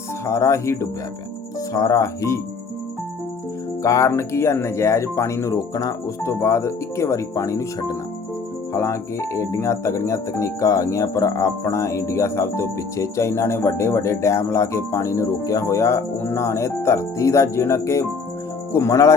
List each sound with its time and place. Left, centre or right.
0.3 s speech: left
3.8 s speech: left
6.2 s speech: left